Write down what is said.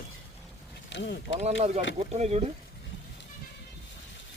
కొండలన్నది కాదు, గుట్టని చూడు.